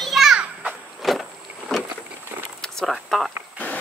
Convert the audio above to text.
That's what I thought.